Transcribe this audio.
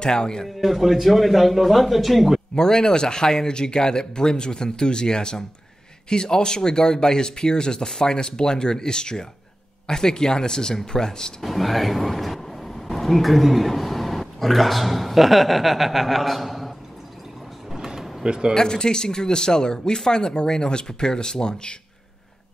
Italian. Collezione dal 95. Moreno is a high-energy guy that brims with enthusiasm. He's also regarded by his peers as the finest blender in Istria. I think Giannis is impressed. My God. Incredibile. Orgasmo. After tasting through the cellar, we find that Moreno has prepared us lunch.